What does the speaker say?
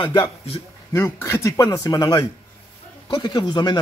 Gars, ne me critique pas dans ce manangai. Quand quelqu'un vous emmène.